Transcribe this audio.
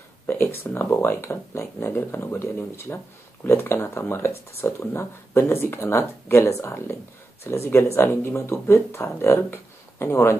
በ X እና በ Y ቀን፣ like ነገ ከነገ ወዲያ ሊሆን ይችላል። 2 ቀናት አማራጭ ትሰጡና በእነዚህ ቀናት ገለጻ አለኝ፣ ስለዚህ ገለጻ ላይ እንዲመጡ ብታደርግ እኔ።